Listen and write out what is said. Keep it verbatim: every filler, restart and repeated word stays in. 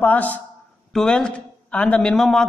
Pass twelfth and the minimum marks.